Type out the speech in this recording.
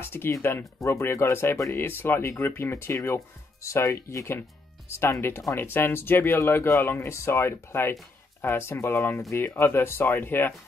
Plasticky than rubbery, I gotta say, but it is slightly grippy material, so you can stand it on its ends. JBL logo along this side, play symbol along the other side here.